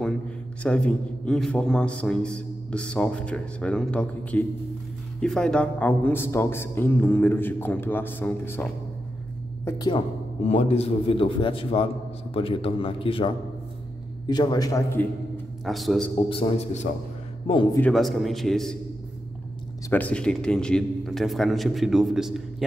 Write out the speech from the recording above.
Você vai vir em informações do software, você vai dar um toque aqui e vai dar alguns toques em número de compilação, pessoal. Aqui, ó, o modo desenvolvedor foi ativado, você pode retornar aqui já e já vai estar aqui as suas opções, pessoal. Bom, o vídeo é basicamente esse. Espero que vocês tenham entendido, não tenha ficado nenhum tipo de dúvidas. E